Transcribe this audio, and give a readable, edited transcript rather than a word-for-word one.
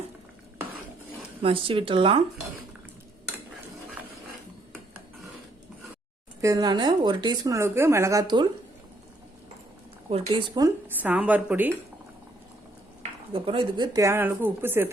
மசிச்சு விட்டுடலாம். இப்போ இதில் நான் ஒரு டீஸ்பூன் அளவுக்கு மிளகாத்தூள், ஒரு டீஸ்பூன் சாம்பார் பொடி, அதுக்கப்புறம் இதுக்கு தேவையான அளவுக்கு உப்பு சேர்த்து.